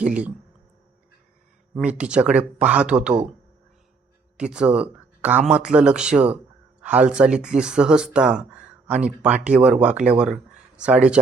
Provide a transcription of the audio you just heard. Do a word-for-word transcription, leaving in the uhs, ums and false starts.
केली. मी तिच्याकडे पाहत होतो. तिचं कामातलं लक्ष, हालचालीतली सहजता आणि पाठीवर वाकल्यावर साडीच्या.